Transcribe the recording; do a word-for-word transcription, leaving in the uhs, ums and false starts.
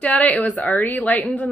At it, it was already lightened.